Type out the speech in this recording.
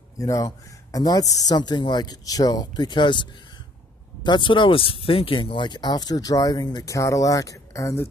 You know, and that's something like chill, because that's what I was thinking, like after driving the Cadillac and the